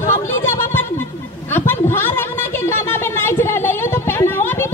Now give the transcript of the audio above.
हमली जब अपन अपन घर अंगना के गाना में नाच रहे तो पहनावा भी।